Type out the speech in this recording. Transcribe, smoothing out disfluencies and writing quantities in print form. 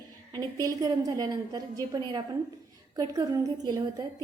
आणि तेल गरम झाल्यानंतर जे पनीर आपण कट करून घेतलेलं होतं.